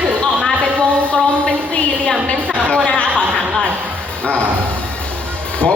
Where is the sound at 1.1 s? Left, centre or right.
Left.